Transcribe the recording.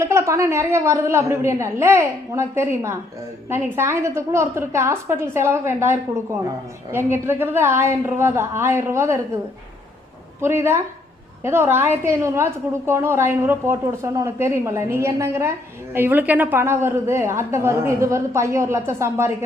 பணம் நிறைய வருதுல்ல அப்படி இப்படின்னா இல்லை, உனக்கு தெரியுமா? நான் இன்னைக்கு சாயந்தரத்துக்குள்ளே ஒருத்தருக்கு ஹாஸ்பிட்டல் செலவுக்கு 2000 கொடுக்கணும். எங்கிட்ட இருக்கிறது 1000 ரூபா தான், 1000 ரூபா தான் இருக்குது. புரியுதா? ஏதோ ஒரு 1500 ரூபாச்சும் கொடுக்கணும், ஒரு 500 ரூவா போட்டு விட சொன்ன உனக்கு தெரியுமில்ல. நீ என்னங்கிற, இவளுக்கு என்ன பணம் வருது, அந்த வருது, இது வருது, பையன் 1 லட்சம் சம்பாதிக்க.